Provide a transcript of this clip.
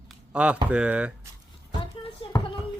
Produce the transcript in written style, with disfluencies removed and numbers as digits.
Ah be. Arkadaşlar, kanalımıza